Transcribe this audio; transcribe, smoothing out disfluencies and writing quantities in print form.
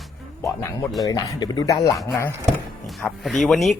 เบาะหนังหมดเลยนะ เดี๋ยวไปดูด้านหลังนะนี่ครับพอดีวันนี้